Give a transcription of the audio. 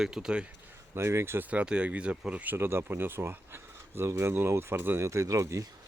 Tutaj największe straty, jak widzę, przyroda poniosła ze względu na utwardzenie tej drogi.